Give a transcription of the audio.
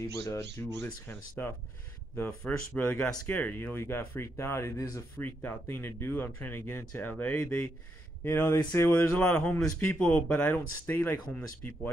Able to do this kind of stuff. The first brother got scared. You know, he got freaked out. It is a freaked out thing to do. I'm trying to get into LA. They say, well, there's a lot of homeless people, but I don't stay like homeless people.